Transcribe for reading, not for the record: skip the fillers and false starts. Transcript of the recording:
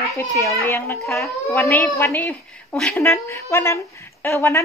ก๋วยเตี๋ยวเลี้ยงนะคะ วันนี้ วันนั้น